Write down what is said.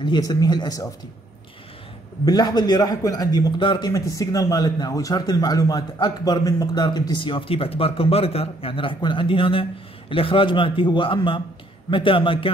اللي هي نسميها ال S of t. باللحظة اللي راح يكون عندي مقدار قيمة ال signal مالتنا أو إشارة المعلومات أكبر من مقدار قيمة ال C of t باعتبار comparator، يعني راح يكون عندي هنا الإخراج مالتي هو اما متى ما كان.